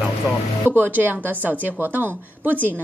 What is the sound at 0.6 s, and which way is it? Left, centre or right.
A woman's voice, right.